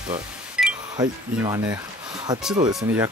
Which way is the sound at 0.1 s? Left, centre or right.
Centre.